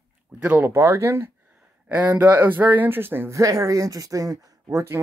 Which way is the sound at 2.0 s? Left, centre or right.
Right.